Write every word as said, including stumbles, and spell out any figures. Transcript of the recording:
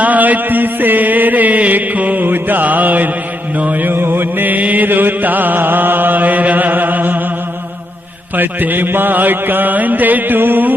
সেরে খোদার নয়নের তারা। ফতেমা কান্দে।